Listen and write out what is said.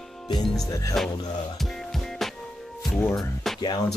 Bins that held 4 gallons.